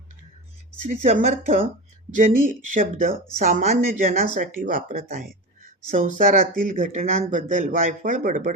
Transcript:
श्री समर्थ जनी शब्द सामान्य जनासाठी वापरत आहेत. संसारातील घटनांबद्दल वायफळ बडबड.